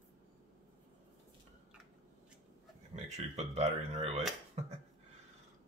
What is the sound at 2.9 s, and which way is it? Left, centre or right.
Speech, right.